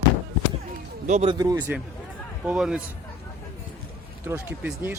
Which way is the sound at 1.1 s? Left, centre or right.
Right.